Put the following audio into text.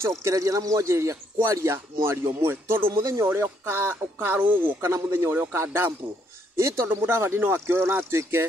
Cokereria na mwanjĩrĩria kwaria mwario ũmwe, tondũ mũthenya ũrĩa ũkarũgwo kana mũthenya ũrĩa ũkadampwo, ĩ tondũ Mudavadi no akĩoywo na atuĩke.